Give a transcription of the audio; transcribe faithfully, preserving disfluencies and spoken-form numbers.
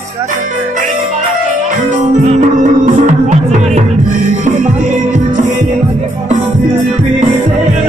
फिर इसके बाद आपका है ना? हाँ हाँ, कौन से मारे थे?